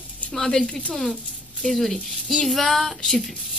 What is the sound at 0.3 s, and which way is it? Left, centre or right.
Speech, centre.